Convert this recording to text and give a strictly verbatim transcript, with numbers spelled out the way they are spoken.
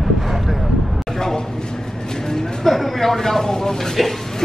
Damn. Trouble. We already got pulled over.